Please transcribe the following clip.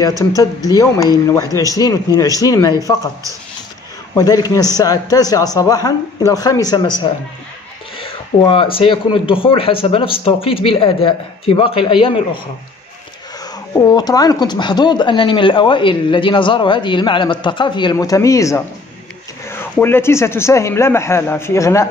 تمتد ليومين 21 و 22 ماي فقط، وذلك من الساعة 9 صباحا إلى 5 مساء، وسيكون الدخول حسب نفس التوقيت بالأداء في باقي الأيام الأخرى. وطبعا كنت محظوظ أنني من الأوائل الذين زاروا هذه المعلمة الثقافية المتميزة، والتي ستساهم لا محالة في إغناء.